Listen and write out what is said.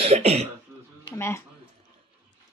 Come here.